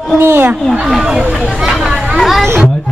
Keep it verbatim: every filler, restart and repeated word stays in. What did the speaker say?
Ni.